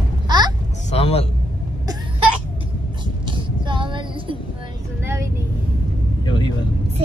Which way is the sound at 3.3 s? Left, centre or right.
Centre.